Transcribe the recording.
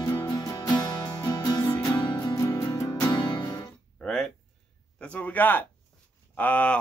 C. All right, that's what we got.